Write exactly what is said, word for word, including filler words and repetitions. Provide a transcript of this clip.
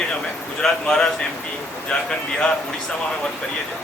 અમે ગુજરાત, મહારાષ્ટ્ર, એમપી, ઝારખંડ, બિહાર, ઓડિશામાં અમે વર્ક કરીએ છીએ.